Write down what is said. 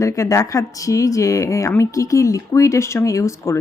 দেখাচ্ছি যে আমি কি কি লিকুইডের সঙ্গে ইউজ করেছি।